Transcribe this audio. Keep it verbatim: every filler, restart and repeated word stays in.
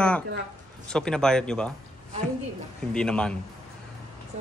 Crack. So pinabayad nyo ba? Ah, hindi na. Hindi naman.